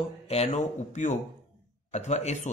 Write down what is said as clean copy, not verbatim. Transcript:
એનો ઉપયોગ અથવા એ.